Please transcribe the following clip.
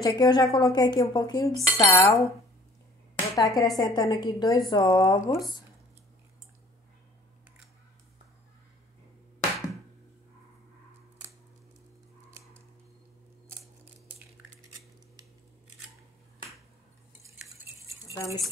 Aqui eu já coloquei aqui um pouquinho de sal. Vou estar acrescentando aqui 2 ovos. Vamos.